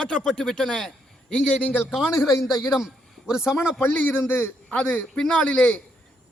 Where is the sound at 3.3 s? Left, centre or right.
Centre.